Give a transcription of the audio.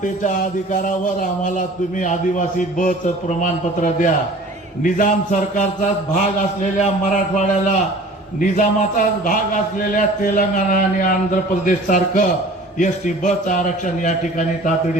त्याच्या अधिकारावर आम्हाला तुम्ही आदिवासी ब चं प्रमाणपत्र द्या. निजाम सरकारचाच भाग असलेल्या मराठवाड्याला निजामाचाच भाग असलेल्या तेलंगणा आणि आंध्र प्रदेश सारखं ST ब चं आरक्षण या ठिकाणी तातडी.